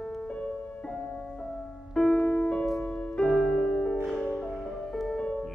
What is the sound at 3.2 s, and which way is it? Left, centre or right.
Music, centre.